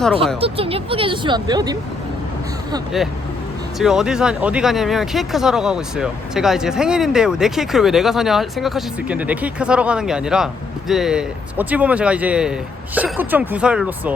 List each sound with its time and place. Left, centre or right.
0.3 s speech: centre
3.8 s speech: centre